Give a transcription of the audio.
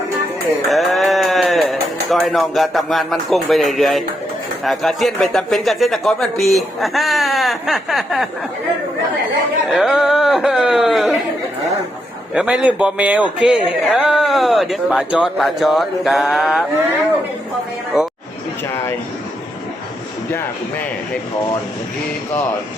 เออ ก็ให้น้องก็ทำงานมั่นคงไปเรื่อยๆ เกษียณไปทำเป็นเกษตรกรเหมือนพี่ เออ ไม่ลืมพ่อแม่ โอเค เออ เดี๋ยว ป๋าจอด ป๋าจอด ครับ โอ้ พี่ชาย คุณย่า คุณแม่ให้พร เมื่อกี้ก็